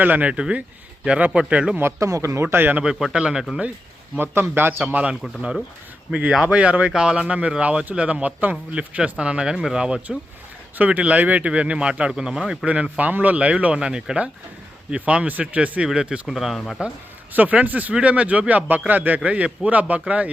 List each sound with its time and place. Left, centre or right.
0.0 s a man's voice: right
0.3 s speech: centre
2.0 s a man's voice: right
2.8 s speech: centre
4.2 s a man's voice: right
4.9 s a man's voice: right
6.4 s speech: right
10.8 s speech: right; by 12.5 s centre
12.6 s speech: right
16.2 s speech: centre
16.6 s speech: centre
17.3 s a man's voice: right